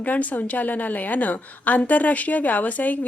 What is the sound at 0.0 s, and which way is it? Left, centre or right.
A woman's voice, left.